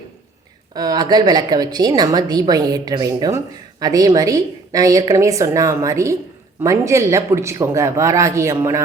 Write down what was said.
அகல் விளக்க வச்சு நம்ம தீபம் ஏற்ற வேண்டும். அதே மாதிரி நான் ஏற்கனவே சொன்ன மாதிரி மஞ்சளில் பிடிச்சிக்கோங்க. வாராகி அம்மனா.